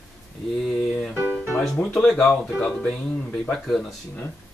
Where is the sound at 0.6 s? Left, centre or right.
Centre.